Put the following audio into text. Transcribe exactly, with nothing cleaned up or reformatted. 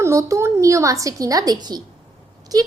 নতুন নিয়ম আছে কিনা দেখি। কি।